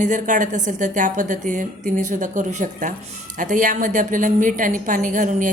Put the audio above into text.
जर काढत असेल तर त्या पद्धतीने सुद्धा करू शकता. आता यामध्ये आपल्याला मीठ आणि पाणी घालून.